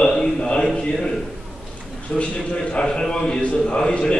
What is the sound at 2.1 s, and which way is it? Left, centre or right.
A man's voice, left.